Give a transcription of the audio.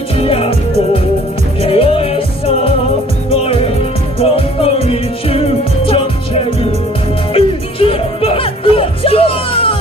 않고 개혁했어. 너의 공공위주 정책을 이제 바꿔줘.